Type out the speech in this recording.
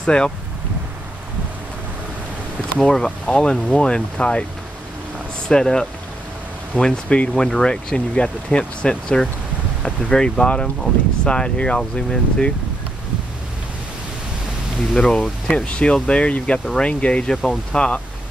Itself, it's more of an all-in-one type setup. Wind speed, wind direction. You've got the temp sensor at the very bottom on the side here. I'll zoom into the little temp shield there. You've got the rain gauge up on top.